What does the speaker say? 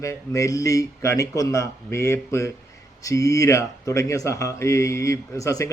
നെല്ലി, കണിക്കൊന്ന, വേപ്പ്, ചീര തുടങ്ങിയ ഈ സസ്യങ്ങൾ.